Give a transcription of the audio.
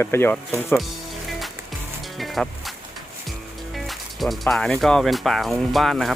กิดประโยชน์สูงสุด นะครับ ส่วนป่านี่ก็เป็นป่าของหมู่บ้านนะครับ